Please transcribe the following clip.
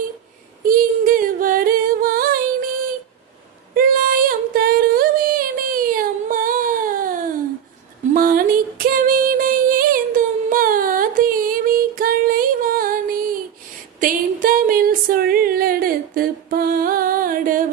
இங்கு வருவாய் நீ, லயம் தருவேனே அம்மா. மாணிக்க வீணை ஏந்தும் மாதேவி கலைவாணி, தேன் தமிழ் சொல்லெடுத்து பாட.